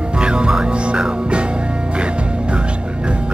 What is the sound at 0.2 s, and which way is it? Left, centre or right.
Music, right.